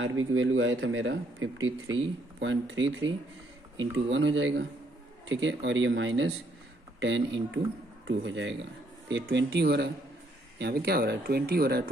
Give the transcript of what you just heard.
RB की value आया था मेरा 53.33 इंटू 1 हो जाएगा, ठीक है, और ये माइनस 10 इंटू 2 हो जाएगा, तो ये 20 हो रहा है। यहाँ पे क्या हो रहा है, 20 हो रहा है।